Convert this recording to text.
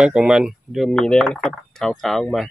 ของมันเริ่มมีแล้วนะครับ ขาวๆออกมา